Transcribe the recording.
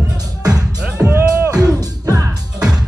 Let's go!